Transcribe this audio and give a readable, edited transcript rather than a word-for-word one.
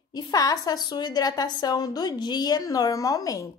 E faça a sua hidratação do dia normalmente.